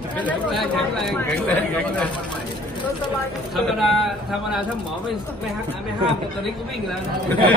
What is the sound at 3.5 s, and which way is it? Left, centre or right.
Speech, centre.